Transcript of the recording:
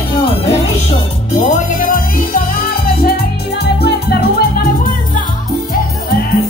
Señor. Eso. Oye, qué bonito, agárrese ahí, dale vuelta, Rubén, dale vuelta.